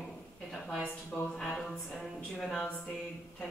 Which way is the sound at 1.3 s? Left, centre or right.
Centre.